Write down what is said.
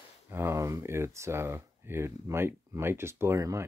It might just blow your mind.